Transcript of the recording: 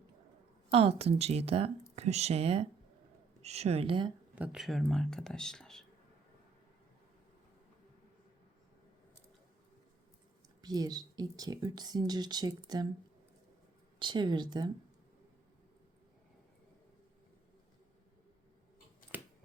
Altıncıyı da köşeye şöyle batıyorum arkadaşlar. 1 2 3 zincir çektim. Çevirdim.